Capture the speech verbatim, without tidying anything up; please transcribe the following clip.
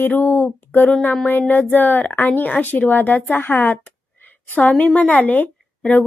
रूप, करुणामय नजर आणि आशीर्वादाचा हात. स्वामी म्हणाले, रघु.